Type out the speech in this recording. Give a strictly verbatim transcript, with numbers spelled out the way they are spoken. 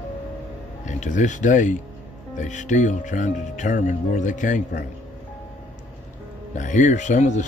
And to this day, they're still trying to determine where they came from. Now here are some of the